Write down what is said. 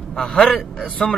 هر څومره.